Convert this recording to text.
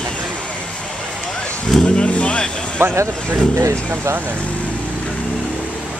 Mine has a protective case. It comes on there.